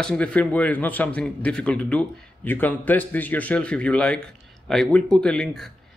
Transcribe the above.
Flashing the firmware is not something difficult to do. You can test this yourself if you like. I will put a link.